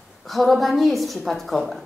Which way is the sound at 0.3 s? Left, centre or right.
Centre.